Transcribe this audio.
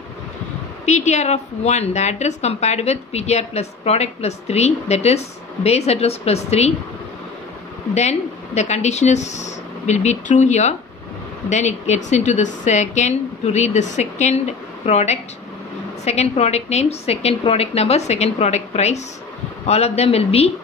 PTR of 1, the address compared with PTR plus product plus 3, that is base address plus 3, then the condition will be true here. Then it gets into the second to read the second product, second product name, second product number, second product price. All of them will be